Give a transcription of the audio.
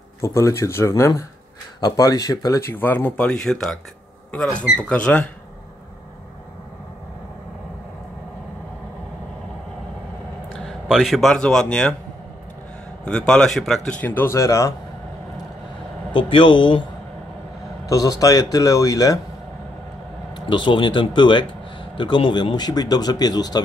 Po pelecie drzewnym, a pali się pelecik Warmo, pali się tak. Zaraz wam pokażę. Pali się bardzo ładnie. Wypala się praktycznie do zera. Popiołu to zostaje tyle o ile. Dosłownie ten pyłek. Tylko mówię, musi być dobrze piec ustawiony.